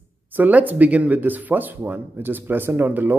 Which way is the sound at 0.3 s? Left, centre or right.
Right.